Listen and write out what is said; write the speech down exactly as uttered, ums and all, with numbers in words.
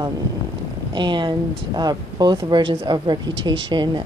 Um, and uh, both versions of Reputation.